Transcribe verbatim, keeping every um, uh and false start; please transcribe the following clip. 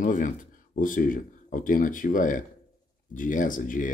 noventa. Ou seja, a alternativa é de essa, de E.